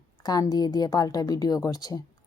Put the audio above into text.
কান দিয়ে দিয়ে পাল্টা ভিডিও করছে।